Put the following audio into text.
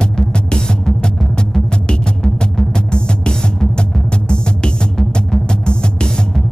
(no speech)